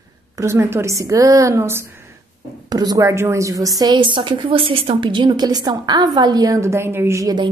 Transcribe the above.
Para os mentores ciganos, para os guardiões de vocês. Só que o que vocês estão pedindo, o que eles estão avaliando da energia, da